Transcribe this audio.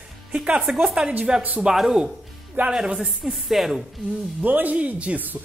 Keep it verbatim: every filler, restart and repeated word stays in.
Ricardo, você gostaria de ver com o Subaru? Galera, vou ser sincero, longe disso.